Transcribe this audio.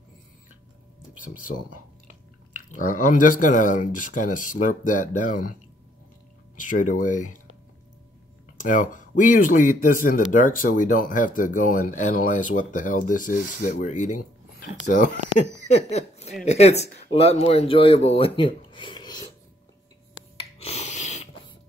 Dip some salt. I'm just gonna just kind of slurp that down straight away. Now, we usually eat this in the dark so we don't have to go and analyze what the hell this is that we're eating. So it's a lot more enjoyable when you...